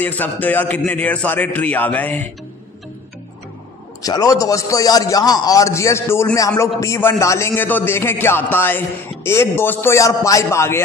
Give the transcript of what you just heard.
देख सकते हो यार कितने ढेर सारे ट्री आ गए। चलो दोस्तों यार यहाँ RGS tool में हम लोग P1 डालेंगे तो देखें क्या आता है। एक दोस्तों यार पाइप आ गया।